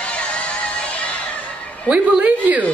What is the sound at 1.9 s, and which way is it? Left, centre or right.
Speech, right.